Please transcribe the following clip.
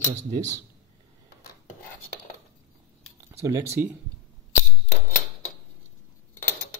Us this. So let's see.